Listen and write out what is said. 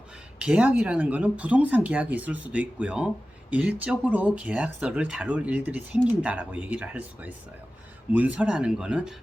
계약이라는 거는 부동산 계약이 있을 수도 있고요. 일적으로 계약서를 다룰 일들이 생긴다라고 얘기를 할 수가 있어요. 문서라는 거는